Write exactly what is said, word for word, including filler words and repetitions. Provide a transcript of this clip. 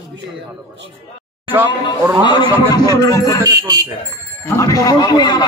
ভীষণ ভালোবাসি। সব অরুণোদয় সংঘের পক্ষ থেকে চলছে।